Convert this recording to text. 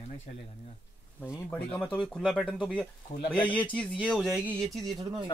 नहीं बड़ी कम है तो भी खुला पैटर्न तो भैया, भैया ये चीज ये हो जाएगी, ये चीज ये थोड़ी ना।